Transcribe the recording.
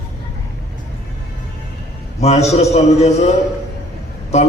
Malshiras तालुक्याचं.